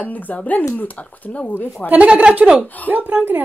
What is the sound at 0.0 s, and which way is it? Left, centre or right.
Speech, left.